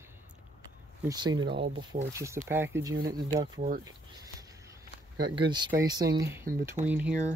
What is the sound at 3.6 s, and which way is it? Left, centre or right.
Speech, right.